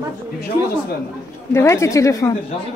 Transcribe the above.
Давайте телефон.